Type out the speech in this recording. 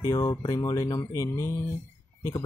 Bio Primulinum ini.